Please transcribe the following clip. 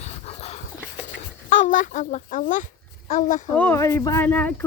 Allah Allah Allah Allah Allah. Oy bana.